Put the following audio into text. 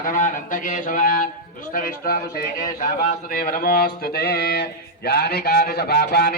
అనంతకేశవ కృష్ణ విష్ణు శ్రీకేశ వాసుదేవ నమోస్తుతే. యాని కాని చ పాపాని.